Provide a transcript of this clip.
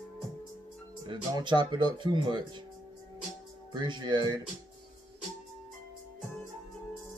Just don't chop it up too much. Appreciate it.